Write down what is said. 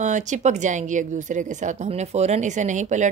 चिपक जाएंगी एक दूसरे के साथ। तो हमने फ़ौरन इसे नहीं पलट।